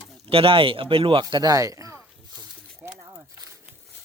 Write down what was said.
ก็ได้ เอาไปลวกก็ได้ แค่นั้นเอา